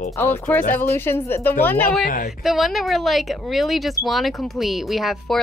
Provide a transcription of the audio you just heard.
Oh, of course, Evolutions. The one that we're like really just want to complete. We have 4